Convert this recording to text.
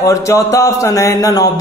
और चौथा ऑप्शन है नन ऑफ।